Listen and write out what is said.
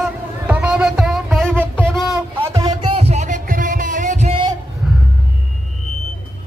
તમામે તમામ ભાઈ ભક્તોનું આ તબક્કે સ્વાગત કરવામાં આવે છે.